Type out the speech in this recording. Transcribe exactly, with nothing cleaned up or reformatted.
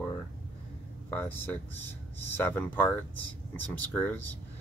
Four, five, six, seven parts and some screws.